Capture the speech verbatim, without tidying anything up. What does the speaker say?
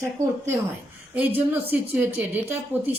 করতে হয়। এই জন্য সিচুয়েটেড, এটা প্রতিষ্ঠা।